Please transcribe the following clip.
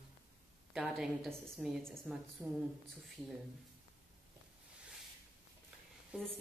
da denkt, das ist mir jetzt erstmal zu viel. Es ist